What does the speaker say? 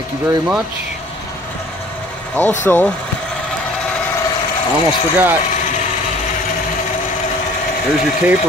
Thank you very much. Also, I almost forgot. There's your taper.